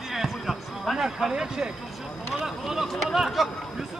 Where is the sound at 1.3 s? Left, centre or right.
Centre.